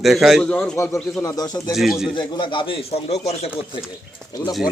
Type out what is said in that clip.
দেখাই। গল্পের কিছু না, দর্শক দেখে বুঝবে যে এগুলা গাভী সংগ্রহ করেছে কোত্থেকে, এগুলা।